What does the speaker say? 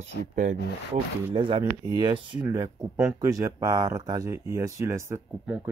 Super bien. Ok, les amis, hier sur les coupons que j'ai partagés, hier sur les 7 coupons que